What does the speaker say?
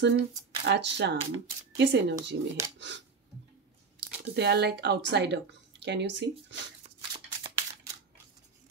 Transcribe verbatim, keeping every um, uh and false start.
आज शाम किस एनर्जी में है? तो they are like outsider, can you see?